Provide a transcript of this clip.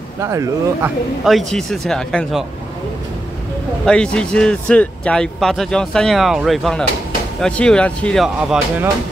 来了啊！21744啊，看错，21744加一发车将3号瑞芳的，17576阿发圈了。